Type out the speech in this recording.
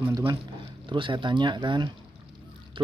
Teman-teman. Terus saya tanya kan.